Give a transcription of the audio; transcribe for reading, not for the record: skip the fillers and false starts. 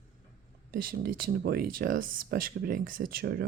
Ve şimdi içini boyayacağız. Başka bir renk seçiyorum.